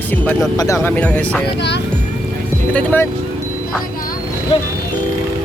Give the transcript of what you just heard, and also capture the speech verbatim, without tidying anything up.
Simba, no, padaan kami ng S M. Ito naman. Go.